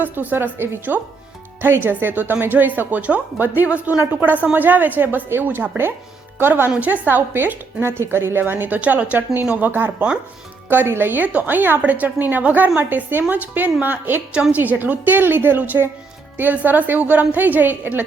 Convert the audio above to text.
વસ્તુ સરસ એવી ચોપ થઈ જશે. તો તમે જોઈ શકો છો, બધી વસ્તુના ટુકડા સમજ આવે છે. બસ એવું જ આપણે કરવાનું છે, સાવ પેસ્ટ નથી કરી લેવાની. તો ચાલો, ચટણીનો વઘાર પણ કરી લઈએ. તો અહીંયા આપણે ચટણીના વઘાર માટે સેમ જ પેનમાં 1 ચમચી જેટલું તેલ લીધેલું છે. તેલ સરસ એવું ગરમ થઈ જાય એટલે.